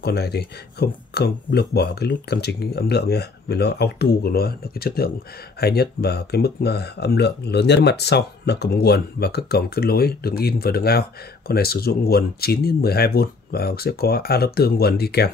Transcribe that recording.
Con này thì không không lược bỏ cái nút căn chỉnh âm lượng nha, vì nó auto của nó là cái chất lượng hay nhất và cái mức âm lượng lớn nhất. Mặt sau là cổng nguồn và các cổng kết nối đường in và đường out. Con này sử dụng nguồn 9 đến 12V và sẽ có adapter nguồn đi kèm.